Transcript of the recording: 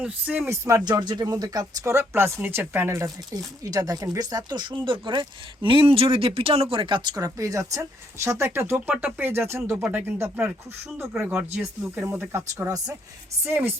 Same smart জর্জেটের মধ্যে কাজ করা, প্লাস নিচের প্যানেলটা দেখেন, এটা দেখেন বেশ এত সুন্দর করে নিম জড়ি দিয়ে পিটানো করে কাজ করা পেয়ে যাচ্ছেন। সাথে একটা দোপাট্টা পেয়ে যাচ্ছেন, দোপাট্টা কিন্তু আপনার খুব সুন্দর করে গর্জিয়াস লুকের মধ্যে কাজ করা আছে। সেম।